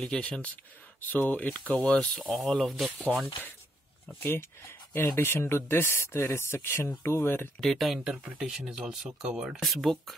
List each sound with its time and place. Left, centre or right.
0.0 s speech: centre
4.1 s speech: left
7.6 s speech: centre
9.6 s speech: centre